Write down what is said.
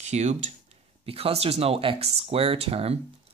cubed. Because there's no x squared term,